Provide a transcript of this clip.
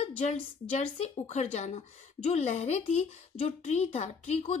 जड़ से उखड़ जाना। जो लहरें थी, जो ट्री था, ट्री को।